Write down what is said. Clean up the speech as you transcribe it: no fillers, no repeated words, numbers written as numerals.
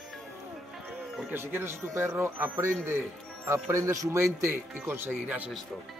Porque si quieres a tu perro, aprende, aprende su mente y conseguirás esto.